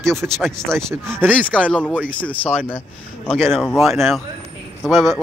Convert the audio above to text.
Guildford train station. It is going along the water, you can see the sign there. I'm getting it on right now. The weather.